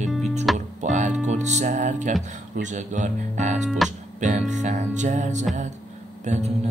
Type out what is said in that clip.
بی تو رو با الکل سر کرد. روزگار از پشت بهم خنجر زد بدون.